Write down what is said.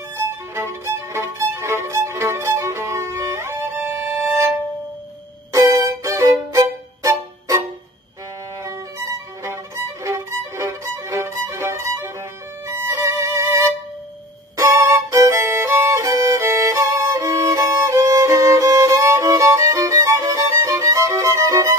(no speech)